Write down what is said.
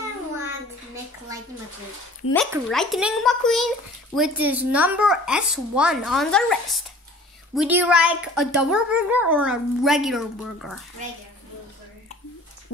I want McLightning McQueen. McLightning McQueen, which is number S1 on the list. Would you like a double burger or a regular burger? Regular burger.